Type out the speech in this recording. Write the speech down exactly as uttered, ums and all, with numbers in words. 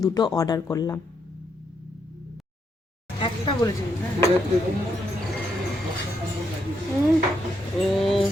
দুটো অর্ডার করলাম। একটা বলেছি। ও।